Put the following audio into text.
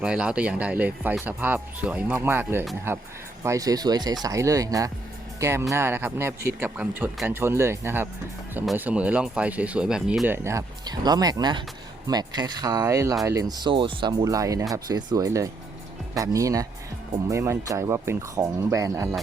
รอยร้าวแต่อย่างใดเลย ไฟสภาพสวยมากๆเลยนะครับ ไฟสวยๆใสๆเลยนะ แก้มหน้านะครับ แนบชิดกับกันชนเลยนะครับ เสมอเสมอร่องไฟสวยๆแบบนี้เลยนะครับล้อแม็กนะ แม็กคล้ายๆลายเลนโซซามูไรนะครับ สวยๆเลย แบบนี้นะ ผมไม่มั่นใจว่าเป็นของแบรนด์อะไร